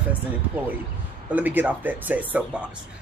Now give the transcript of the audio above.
As an employee. But let me get off that soapbox.